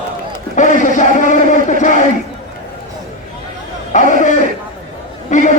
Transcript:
পরিশেষে আমি আবার বলতে চাই, আমাদের বিগত।